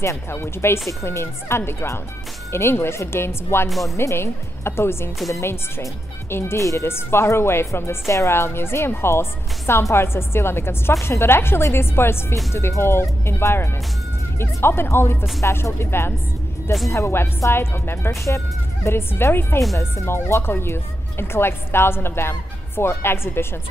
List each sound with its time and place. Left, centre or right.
0.0 s a woman's voice: left